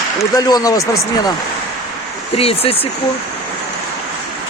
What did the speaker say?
Удаленного спортсмена 30 секунд.